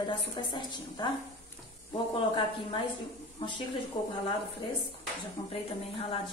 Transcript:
Vai dar super certinho, tá? Vou colocar aqui mais de uma xícara de coco ralado fresco. Já comprei também raladinho.